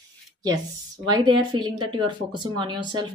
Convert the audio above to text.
Yes, why they are feeling that you are focusing on yourself?